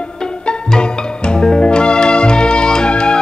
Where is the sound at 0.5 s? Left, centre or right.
Left.